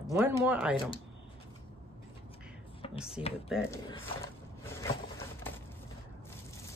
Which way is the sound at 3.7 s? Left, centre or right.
Centre.